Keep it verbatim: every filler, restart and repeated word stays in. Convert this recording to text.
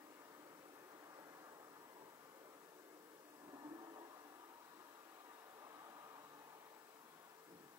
(no speech)